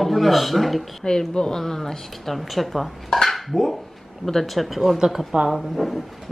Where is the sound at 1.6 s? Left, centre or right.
Centre.